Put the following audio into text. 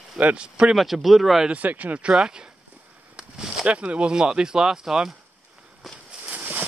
That's pretty much obliterated a section of track. Definitely wasn't like this last time.